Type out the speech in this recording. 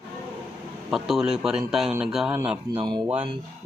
Patuloy pa rin tayong naghahanap ng 1.